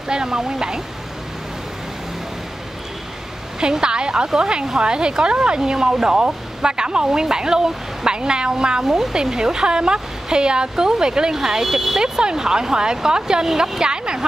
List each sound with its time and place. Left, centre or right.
0.1 s speech: right
3.7 s speech: right
8.8 s speech: centre
9.1 s speech: right
11.6 s speech: centre
12.0 s speech: right